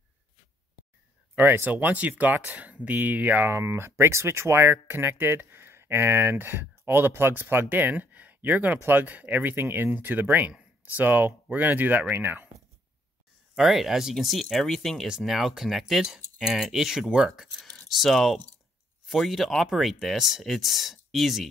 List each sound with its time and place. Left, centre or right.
1.3 s speech: right
13.6 s speech: centre
15.0 s speech: centre
17.6 s a sound: centre
17.8 s speech: centre